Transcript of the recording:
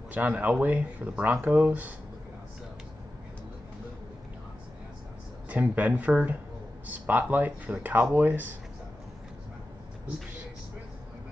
John Elway for the Broncos. Tim Benford, Spotlight for the Cowboys. Oops.